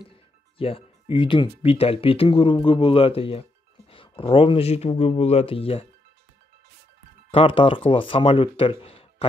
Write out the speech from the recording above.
Иә, үйдің бет әлпетін көруге болады, иә, ровно жетуге болады, иә. Карта арқылы самолеттер.